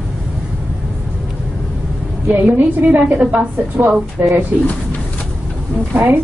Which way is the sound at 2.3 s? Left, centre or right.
Right.